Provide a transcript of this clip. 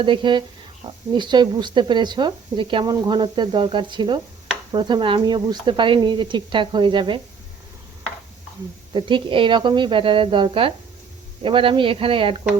দেখে নিশ্চয়ই বুঝতে পেরেছ যে কেমন ঘনত্বের দরকার ছিল। প্রথমে আমিও বুঝতে পারিনি যে ঠিকঠাক হয়ে যাবে। তো ঠিক এই রকমই ব্যাটারের দরকার। এবার আমি এখানে অ্যাড করব।